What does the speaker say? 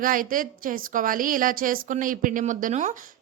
అయితే చేసుకోవాలి. ఇలా చేసుకున్న ఈ పిండి ముద్దను